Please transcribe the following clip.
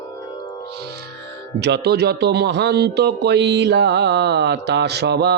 যত যত মহান্ত কইলা তা সবা।